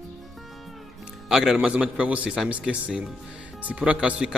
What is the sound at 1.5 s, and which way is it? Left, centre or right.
A man's voice, right.